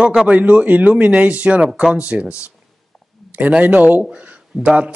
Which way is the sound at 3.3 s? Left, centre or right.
Right.